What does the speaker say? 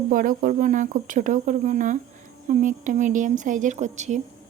বড় করব না, খুব ছোটও করব না, আমি একটা মিডিয়াম সাইজের করছি।